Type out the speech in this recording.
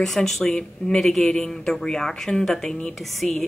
You're essentially mitigating the reaction that they need to see.